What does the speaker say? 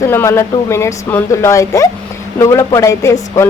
మన 2 మినిట్స్ ముందులో అయితే నువ్వుల పొడి అయితే వేసుకోండి.